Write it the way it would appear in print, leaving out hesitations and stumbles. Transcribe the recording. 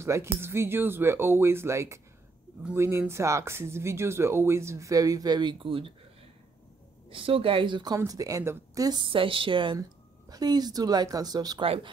Like, his videos were always like winning tax. His videos were always very, very good. So guys, we've come to the end of this session. Please do like and subscribe.